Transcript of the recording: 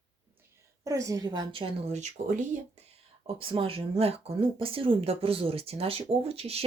Розігріваємо чайну ложечку олії, обсмажуємо легко, ну, пасируємо до прозорості наші овочі. Ще